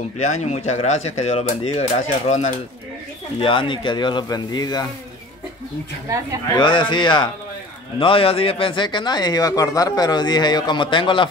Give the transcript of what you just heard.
Cumpleaños, muchas gracias, que Dios los bendiga. Gracias, Ronald y Ani, que Dios los bendiga. Gracias. Yo decía, no, yo dije, pensé que nadie se iba a acordar, pero dije yo, como tengo la